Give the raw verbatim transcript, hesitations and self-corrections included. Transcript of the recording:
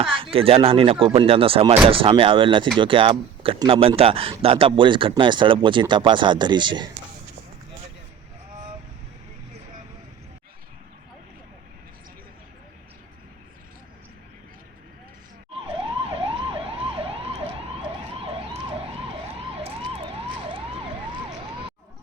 કે જાનહાનિના કોઈપણ જાતના સમાચાર સામે આવેલ નથી. જોકે આ ઘટના બનતા દાંતા પોલીસ ઘટના સ્થળે પહોંચી તપાસ હાથ ધરી છે.